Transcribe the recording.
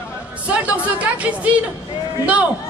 Seule dans ce cas, Christine? Non.